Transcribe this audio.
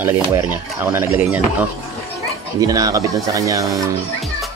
Nakalagay yung wire niya. Ako na naglagay niyan. Oh. Hindi na nakakabit dun sa kanyang.